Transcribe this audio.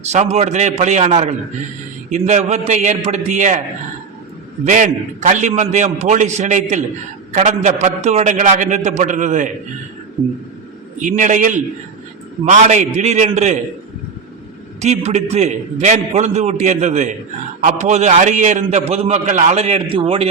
சம்பவ இடத்திலே பலியானார்கள். இந்த விபத்தை ஏற்படுத்திய வேன் கள்ளிமந்தயம் போலீஸ் நிலையத்தில் கடந்த 10 வருடங்களாக நிறுத்தப்பட்டிருந்தது. இந்நிலையில் மாலை திடீரென்று தீப்பிடித்து வேன் கொழுந்து விட்டு எரிந்தது. அப்போது அருகே இருந்த பொதுமக்கள் அலறி அடித்து ஓடி.